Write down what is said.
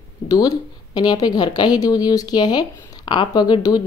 दूध। मैंने यहाँ पे घर का ही दूध यूज़ किया है। आप अगर दूध